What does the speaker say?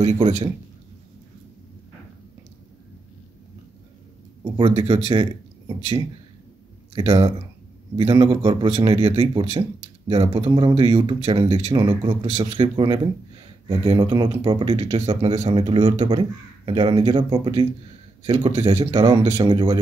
তৈরি করেছেন। উপরের দিকে হচ্ছে উঠছি, এটা বিধাননগর কর্পোরেশন এরিয়াতেই পড়ছে। যারা প্রথমবার আমাদের ইউটিউব চ্যানেল দেখছেন, অনুগ্রহ করে সাবস্ক্রাইব করে নেবেন, যাতে নতুন নতুন প্রপার্টি ডিটেলস আপনাদের সামনে তুলে ধরতে পারি। আর যারা নিজেরা প্রপার্টি সেল করতে চাইছেন, তারাও আমাদের সঙ্গে যোগাযোগ।